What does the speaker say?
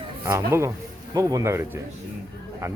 아, 먹어본다 그랬지. 안.